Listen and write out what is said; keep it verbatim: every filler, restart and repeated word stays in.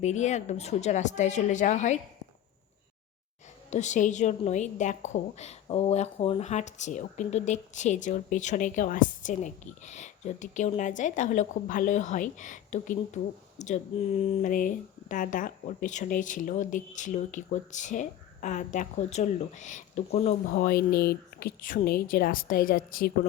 বেরিয়ে একদম সোজা রাস্তায় চলে যাওয়া হয়। তো সেই জন্যই দেখো ও এখন হাঁটছে, ও কিন্তু দেখছে যে ওর পেছনে কেউ আসছে নাকি। যদি কেউ না যায় তাহলে খুব ভালোই হয়। তো কিন্তু মানে দাদা ওর পেছনেই ছিল, ও দেখছিল কী করছে। আর দেখো চললো, তো কোনো ভয় নেই, কিচ্ছু নেই যে রাস্তায় যাচ্ছি কোনো।